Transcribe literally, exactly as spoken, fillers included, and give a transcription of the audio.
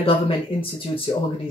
Government institutie, organisatie.